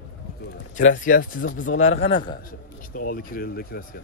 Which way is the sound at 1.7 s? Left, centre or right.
Left.